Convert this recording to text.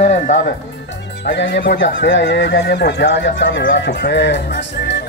Rendápe. Ha ñañembojase ahí, ñañemboja, jasaluda chupe.